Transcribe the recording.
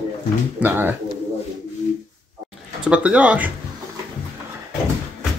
Ne. Co pak to děláš?